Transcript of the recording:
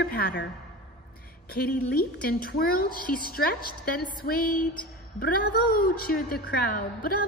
Patter. Katie leaped and twirled, she stretched, then swayed. Bravo, cheered the crowd.